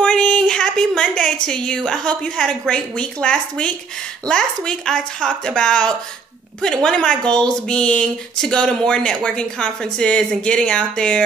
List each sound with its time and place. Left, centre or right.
0.0 s a woman's voice: left